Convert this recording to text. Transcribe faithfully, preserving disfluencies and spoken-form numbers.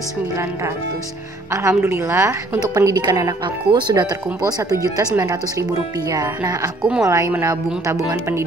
sembilan ratus. Alhamdulillah, untuk pendidikan anak aku sudah terkumpul satu juta sembilan ratus ribu rupiah. Nah, aku mulai menabung tabungan pendidikan.